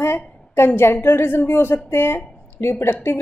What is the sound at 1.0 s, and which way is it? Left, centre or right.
A woman's voice, left.